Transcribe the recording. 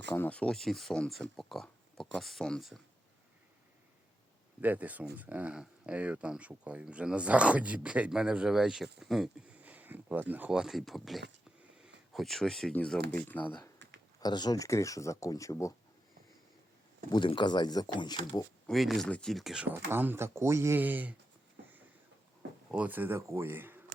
Пока у нас осінь з сонцем пока. Пока з сонцем. Де ти, сонце? Ага, я його там шукаю. Вже на заході, блядь, в мене вже вечір. Ладно, хватить, бо, блядь. Хоч щось сьогодні зробити треба. Хорошо, хоч кришу закончив, бо будемо казати, закончив, бо вилізли тільки що, а там такое. Оце такое.